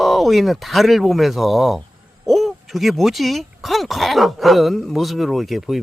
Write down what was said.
위에 있는 달을 보면서 어? 저게 뭐지? 콩콩 그런 모습으로 이렇게 보입니다.